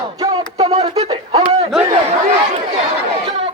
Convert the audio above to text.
জবাব তোমার দিতে হবে।